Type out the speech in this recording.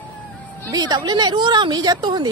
Bi, tak boleh naik dua orang, Bi, jatuh nanti.